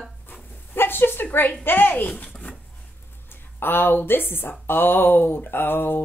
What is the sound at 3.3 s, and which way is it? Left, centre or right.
Speech, left.